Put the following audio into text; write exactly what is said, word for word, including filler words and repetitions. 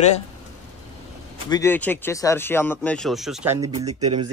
Videoyu çekeceğiz. Her şeyi anlatmaya çalışıyoruz. Kendi bildiklerimizi.